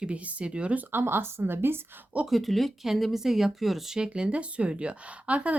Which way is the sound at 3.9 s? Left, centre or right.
Right.